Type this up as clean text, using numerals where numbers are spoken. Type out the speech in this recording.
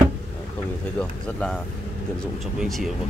Không nhìn thấy đường, rất là tiện dụng cho quý anh chị và.